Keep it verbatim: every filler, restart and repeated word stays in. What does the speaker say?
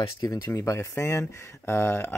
Given to me by a fan. Uh,